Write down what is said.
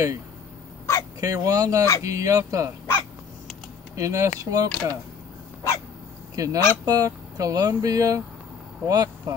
Kewana Giyata, Inasloka, Kinapa, Columbia, Wakpa.